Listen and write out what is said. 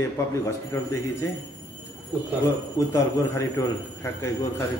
Public हस्पिटलदेखि चाहिँ उत्तर गोर्खाली टोल, ठ्याक्कै गोर्खाली।